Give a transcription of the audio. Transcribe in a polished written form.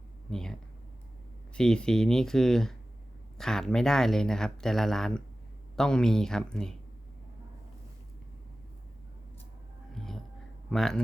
นี่ฮะ สี่สีนี้คือ ขาดไม่ได้เลยนะครับ แต่ละร้าน ต้องมีครับนี่ มะ